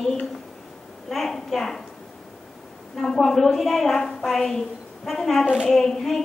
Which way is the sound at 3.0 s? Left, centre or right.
Centre.